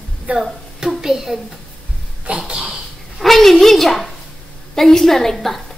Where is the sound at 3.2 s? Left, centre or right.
Centre.